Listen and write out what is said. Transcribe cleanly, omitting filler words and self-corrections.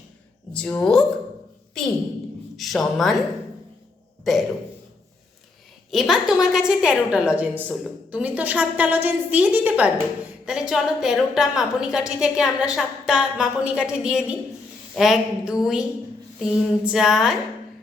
যোগ 3 সমান 13। এবার তোমার কাছে 13টা লজেন্স হলো, তুমি তো 7টা লজেন্স দিয়ে দিতে পারবে। তাহলে চলো 13টা মাপনি কাঠি থেকে আমরা 7টা মাপনি কাঠি দিয়ে দিই। 1, 2, 3, 4।